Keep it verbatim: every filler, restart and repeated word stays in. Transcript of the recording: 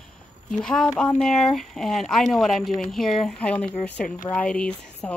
you have on there, and I know what I'm doing here. I only grew certain varieties, so.